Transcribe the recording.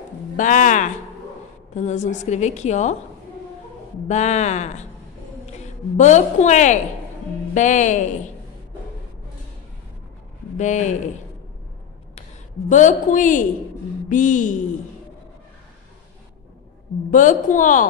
Ba. Então, nós vamos escrever aqui, ó. Ba. B com E. Bé. Bé. B com I. Bi. B com O.